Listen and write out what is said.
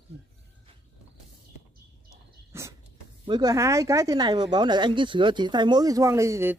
Mới có hai cái thế này mà bảo là anh cứ sửa chỉ thay mỗi cái gioăng đây.